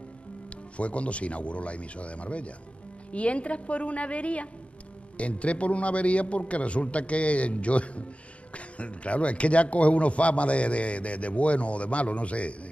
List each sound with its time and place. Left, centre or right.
0.7 s a man's voice: left